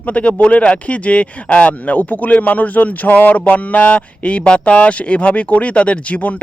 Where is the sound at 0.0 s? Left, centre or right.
Left.